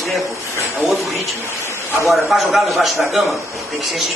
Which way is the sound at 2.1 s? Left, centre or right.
Centre.